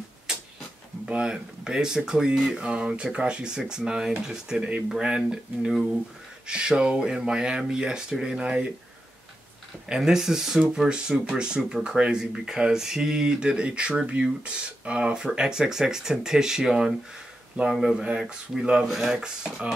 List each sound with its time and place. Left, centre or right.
1.0 s speech: centre
9.8 s speech: centre